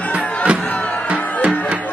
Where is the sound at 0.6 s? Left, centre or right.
Centre.